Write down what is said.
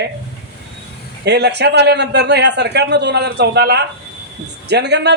हे लक्षात आल्यानंतर ह्या सरकारनं 2014ला जनगणना.